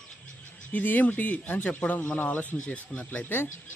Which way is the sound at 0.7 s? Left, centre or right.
Left.